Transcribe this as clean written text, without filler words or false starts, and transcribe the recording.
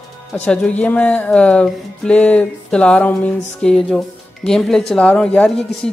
अच्छा, जो ये मैं प्ले चला रहा हूँ, मीन्स के ये जो गेम प्ले चला रहा हूँ यार, ये किसी